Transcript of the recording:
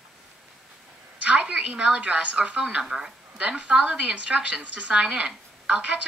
Type your email address or phone number, then follow the instructions to sign in. I'll catch